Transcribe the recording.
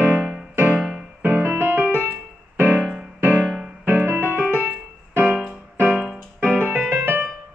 (no speech)